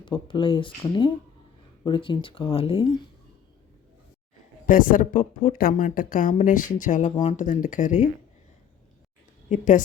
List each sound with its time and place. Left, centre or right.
0.0 s speech: centre
4.6 s a woman's voice: left
9.5 s a woman's voice: left